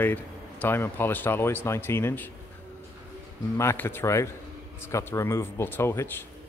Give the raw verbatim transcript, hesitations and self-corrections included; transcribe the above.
Diamond polished alloys, nineteen inch. Immaculate throughout. It's got the removable tow hitch.